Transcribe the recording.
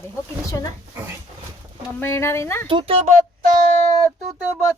हो की नाही सोना? मम्मा येणार आहे ना? तू ते बत्ता, तू ते.